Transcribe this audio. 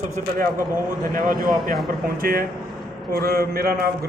सबसे पहले आपका बहुत बहुत धन्यवाद जो आप यहाँ पर पहुँचे हैं। और मेरा नाम।